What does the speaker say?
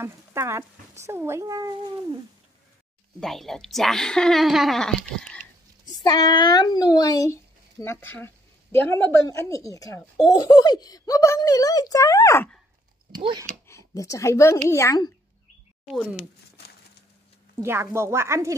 ตัดสวยงาม ได้แล้วจ้า สามหน่วยนะคะ เดี๋ยวเรามาเบิ่งอันนี้อีกค่ะ โอ้ย มาเบิ่งนี่เลยจ้า อุ้ย เดี๋ยวจะให้เบิ่งอีหยัง คุณ อยากบอกว่าอันที่